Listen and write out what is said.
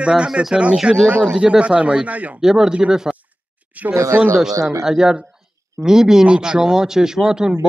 بحث اصلا می‌شه یه بار دیگه بفرمایید. یه بار دیگه بفرمایید. تلفن داشتم، اگر می‌بینید شما چشماتون.